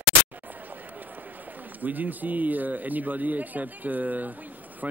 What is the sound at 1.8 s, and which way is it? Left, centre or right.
Speech, right.